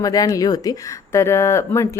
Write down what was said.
आणली होती. तर म्हटलं.